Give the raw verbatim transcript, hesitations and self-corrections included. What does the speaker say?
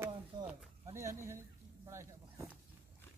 ᱦᱟᱹᱱᱤ ᱦᱟᱹᱱᱤ ᱦᱟᱹᱱᱤ ᱵᱟᱲᱟᱭ ᱠᱷᱟᱡ।